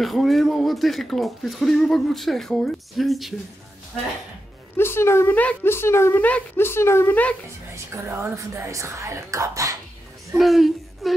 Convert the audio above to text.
Gewoon helemaal wat dichtgeklapt. Ik weet gewoon niet meer wat ik moet zeggen hoor. Jeetje. Is die nou in mijn nek? Is die nou in mijn nek? Is die nou in mijn nek? Is een beetje corona van deze geile kappen. Nee.